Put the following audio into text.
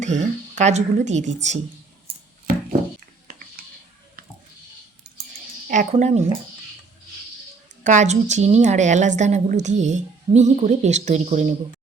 কাজুগুলো দিয়ে দিচ্ছি। এখন আমি কাজু, চিনি আর এলাচ দানাগুলো দিয়ে মিহি করে পেস্ট তৈরি করে নেব।